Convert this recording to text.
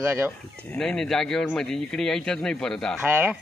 जागेवर. नाही नाही, जागेवर म्हणजे इकडे यायचंच नाही परत हा. हा.